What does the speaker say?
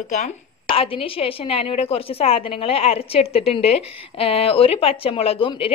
കൊടുക്കാം. അതിനുശേഷം ഞാനിവിടെ കുറച്ച് സാധനങ്ങൾ അരച്ചെടുത്തിട്ടുണ്ട്. ഒരു പച്ചമുളകും.